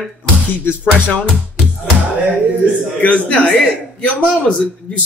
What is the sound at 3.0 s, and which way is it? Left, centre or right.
A man's voice, left.